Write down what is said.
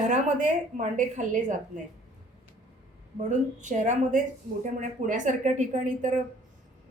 शहरामध्ये मांडे खाल्ले जात नाहीत, म्हणून शहरामध्ये मोठ्या मोठ्या पुण्यासारख्या ठिकाणी तर.